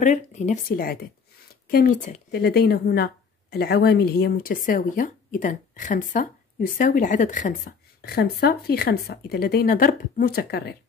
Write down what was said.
لنفس العدد. كمثال لدينا هنا العوامل هي متساوية، إذا 5 يساوي العدد 5، 5 في 5، إذا لدينا ضرب متكرر.